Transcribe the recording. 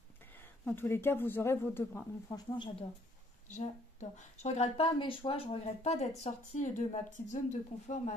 Dans tous les cas, vous aurez vos deux brins. Donc, franchement, j'adore. J'adore. Je regrette pas mes choix, je regrette pas d'être sortie de ma petite zone de confort.